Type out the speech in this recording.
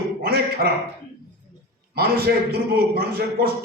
অনেক খারাপ, মানুষের দুর্ভোগ, মানুষের কষ্ট।